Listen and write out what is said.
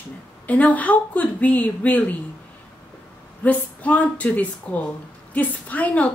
And now, how could we really respond to this call, this final